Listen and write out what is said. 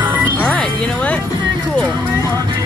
All right, you know what? Cool.